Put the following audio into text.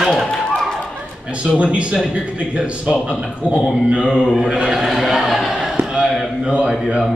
Soul. And so when he said, "You're going to get a soul," I'm like, oh no, what do I do now? I have no idea how I'm